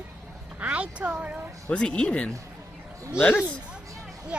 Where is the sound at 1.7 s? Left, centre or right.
Centre.